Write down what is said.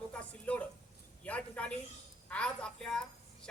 तालुका सिल्लोड या ठिकाणी आज आपल्या.